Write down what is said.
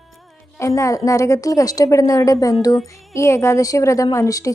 എന്നാൽ നരകത്തിൽ കഷ്ടപ്പെടുന്നവരുടെ ബന്ധു ഈ ഏകാദശി വ്രതം അനുഷ്ഠിച്ചു.